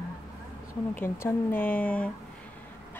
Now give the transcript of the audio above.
손은 괜찮네.